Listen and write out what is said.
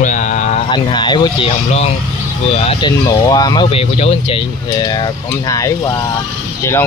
Là anh Hải với chị Hồng Loan vừa ở trên mộ mới về của chú anh chị, thì ông Hải và chị Loan.